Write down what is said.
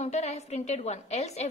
Counter I have printed 1, else.